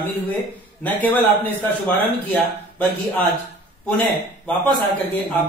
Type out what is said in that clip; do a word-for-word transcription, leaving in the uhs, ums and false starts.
शामिल हुए। न केवल आपने इसका शुभारंभ किया, बल्कि आज पुनः वापस आकर के आप।